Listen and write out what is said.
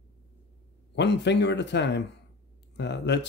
One finger at a time. That's